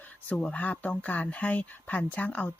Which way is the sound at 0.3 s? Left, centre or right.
Centre.